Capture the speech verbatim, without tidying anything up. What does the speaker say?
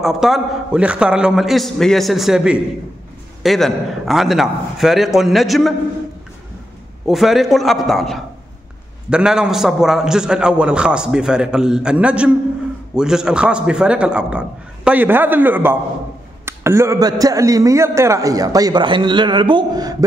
الأبطال، واللي اختار لهم الاسم هي سلسبيل. إذن عندنا فريق النجم وفريق الأبطال، درنا لهم في السبورة الجزء الأول الخاص بفريق النجم والجزء الخاص بفريق الأبطال. طيب هذه اللعبة اللعبة التعليمية القرائية. طيب راح نلعبوا.